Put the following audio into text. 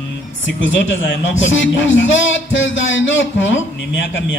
Siku zote za Enoko Siku zote za Enoko ni miaka.